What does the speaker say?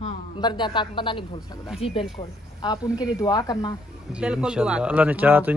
مردیاں تک بندہ نہیں بھول سکدا۔ जी बिल्कुल, आप उनके लिए दुआ करना। जी। बिल्कुल दुआ। इंशाअल्लाह, अल्लाह ने चाहा तो।